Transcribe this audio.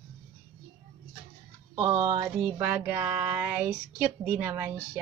Oh, di ba guys? Cute din naman siya.